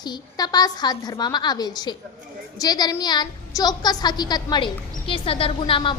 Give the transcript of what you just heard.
તપાસ હાથ ધરવામાં આવેલ છે, જે દરમિયાન ચોક્કસ હકીકત મળેલ કે સદર ગુનામાં.